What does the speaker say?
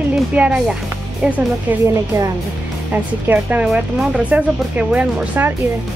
Limpiar allá. Eso es lo que viene quedando. Así que ahorita me voy a tomar un receso porque voy a almorzar y después.